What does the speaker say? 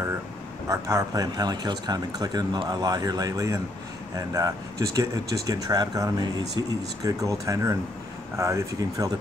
Our power play and penalty kill's kind of been clicking a lot here lately, and just getting traffic on him. He's a good goaltender, and if you can fill the